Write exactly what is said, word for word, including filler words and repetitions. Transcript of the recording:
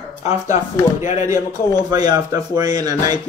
After four. The other day I come over here after four in the night.